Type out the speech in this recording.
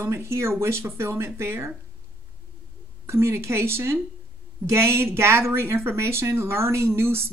Here, wish fulfillment there. Communication, gathering information, learning new